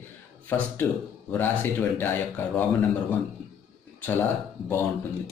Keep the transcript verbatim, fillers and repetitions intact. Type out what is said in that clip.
First వ్రాసేటువంటి ఆ యొక్క Roman number one చాలా బాగుంటుంది.